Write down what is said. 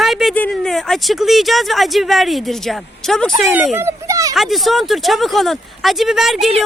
Kaybedenini açıklayacağız ve acı biber yedireceğim. Çabuk söyleyin. Hadi son tur, çabuk olun. Acı biber geliyor.